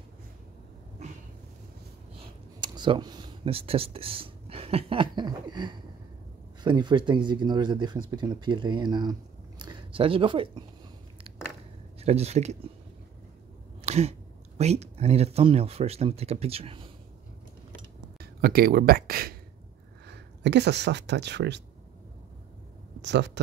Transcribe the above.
So let's test this. Funny first thing is you can notice the difference between the PLA and should I just go for it? Should I just flick it? Wait, I need a thumbnail first. Let me take a picture. Okay, we're back. I guess a soft touch first. Soft touch.